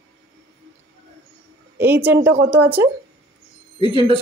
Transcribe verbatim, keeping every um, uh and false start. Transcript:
এই চেনটা কত আছে? এই চেনটা।